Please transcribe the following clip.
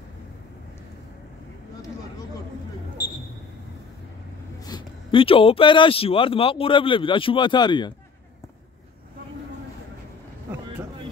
ბიჭო, ოპერაში ვართ მაყურებლები, რა ჩუმად არიან.